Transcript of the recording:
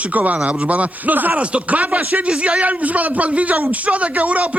Szykowana, proszę pana. No zaraz, to Baba siedzi z jajami, proszę pana, pan widział środek Europy.